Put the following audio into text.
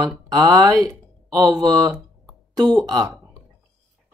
I over 2R.